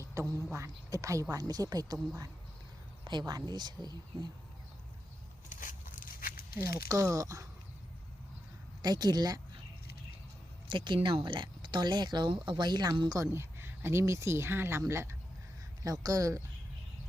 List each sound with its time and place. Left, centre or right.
0.0 s a sound: right
0.5 s a woman's voice: right
3.0 s speech: right
6.8 s a woman's voice: right
8.8 s speech: right
10.7 s speech: right
13.3 s speech: right
15.8 s a woman's voice: right